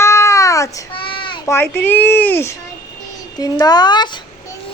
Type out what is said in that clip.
5 35, 3 10।